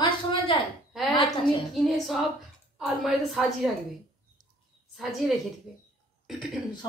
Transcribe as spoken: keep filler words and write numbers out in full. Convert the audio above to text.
আমার সময় যায়। হ্যাঁ, তুমি কিনে সব আলমারিতে সাজিয়ে রাখবে, সাজিয়ে রেখে দিবে।